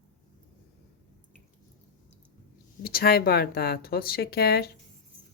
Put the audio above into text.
Bir çay bardağı toz şeker.